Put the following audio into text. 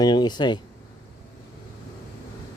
Yung isa eh.